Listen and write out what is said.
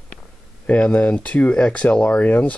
And then two XLR ends.